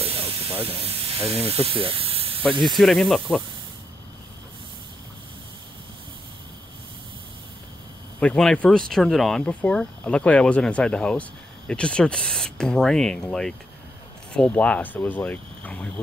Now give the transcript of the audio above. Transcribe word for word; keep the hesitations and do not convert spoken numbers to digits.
Right now, surprisingly. I didn't even fix it yet. But you see what I mean? Look, look. Like when I first turned it on before, luckily I wasn't inside the house, it just starts spraying like full blast. It was like, I'm like, what?